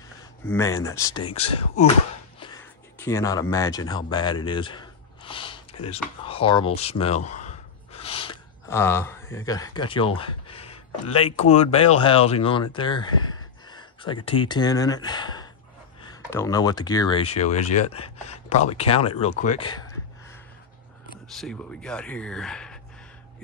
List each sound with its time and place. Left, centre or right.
0.5 s speech: centre
2.4 s a sound: centre
6.2 s speech: centre
21.4 s speech: centre